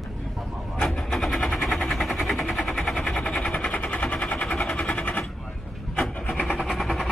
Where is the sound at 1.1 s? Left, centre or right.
Centre.